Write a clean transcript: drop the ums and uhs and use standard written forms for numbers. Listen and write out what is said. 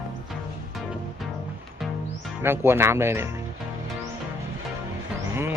นั่งกลัวน้ำเลยเนี่ย